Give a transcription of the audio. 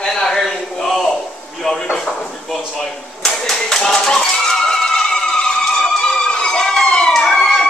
NRM. Now we are ready to reconcile.